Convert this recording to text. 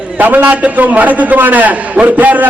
தமிழ்நாட்டுக்கும் வடக்குக்குமான ஒரு தேர்தல்.